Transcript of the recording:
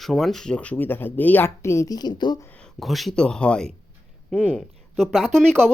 সমান সুযোগ সুবিধা থাকবে। এই 8টি নীতি কিন্তু ঘোষিত হয়। তো প্রাথমিক।